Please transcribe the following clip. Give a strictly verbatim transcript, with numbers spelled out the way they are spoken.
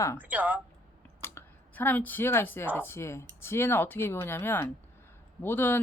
그죠? 사람이 지혜가 있어야 돼, 지혜. 지혜는 어떻게 배우냐면 모든.